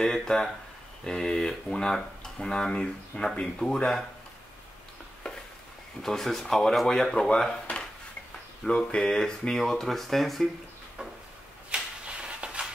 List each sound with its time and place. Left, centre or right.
0.0 s speech: centre
5.2 s stir: centre
6.0 s speech: centre
8.6 s speech: centre
11.7 s a sound: centre